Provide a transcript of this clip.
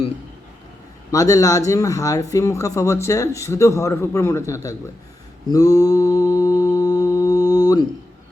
মাদে লাজিম হারফি মুখাফফাফ হচ্ছে শুধু হরফ উপর মোটা চিহ্ন থাকবে। নুন।